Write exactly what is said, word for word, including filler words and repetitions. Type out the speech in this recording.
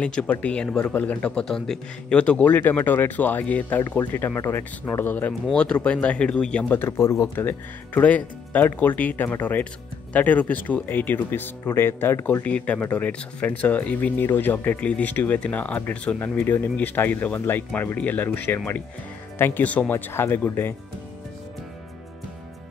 నుంచి పట్టి ఎనభై రూపాయలు గంట పోతుంది. ಇವತ್ತು Goldie tomato rates ಹಾಗೆ third quality tomato rates ನೋಡೋದಾದರೆ ಮೂವತ್ತು ರೂಪಾಯಿಂದ ಹಿಡಿದು ಎಂಬತ್ತು ರೂಪಾಯಿವರೆಗೂ ಹೋಗ್ತದೆ. Today third quality tomato rates thirty rupees to eighty rupees today third quality tomato rates. Friends, ఇవి ఈ రోజు అప్డేట్లు. ఇదిಷ್ಟು ಇವತ್ತಿನ ಅಪ್ಡೇಟ್ಸು. ನನ್ನ ವಿಡಿಯೋ ನಿಮ್ಗೆ ಇಷ್ಟ ಆಗಿದ್ದರೆ ಒಂದು ಲೈಕ್ ಮಾಡಿಬಿಡಿ, ಎಲ್ಲರಿಗೂ ಶೇರ್ ಮಾಡಿ. Thank you so much. Have a good day.